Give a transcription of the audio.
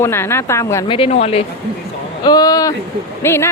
น่ะหน้าตาเหมือนไม่ได้นอนเลย เออ นี่หน้า